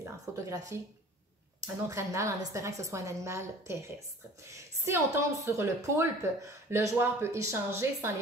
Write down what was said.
Photographier un autre animal en espérant que ce soit un animal terrestre. Si on tombe sur le poulpe, le joueur peut échanger sans les